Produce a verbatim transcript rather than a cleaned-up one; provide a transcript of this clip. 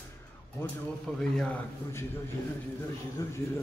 Ode lopove jak, dođi, dođi, dođi, dođi, dođi, dođi.